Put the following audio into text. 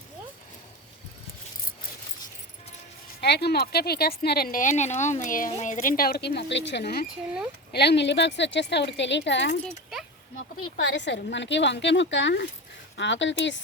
ఏక మొక్క పీకేస్తున్నారండి. నేను మా ఎదురింటి ఆవిడకి మొక్కలు ఇచ్చాను. ఇలాగ మిల్లీ బాక్స్ వచ్చేస్తే ఆవిడ తెలియక మొక్క పీకి పారేశారు. మనకి వంకాయ మొక్క ఆకులు తీసి.